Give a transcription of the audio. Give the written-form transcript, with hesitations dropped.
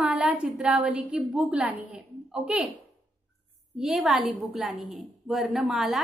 चित्रावली की बुक लानी है। ओके, ये वाली बुक लानी है, वर्णमाला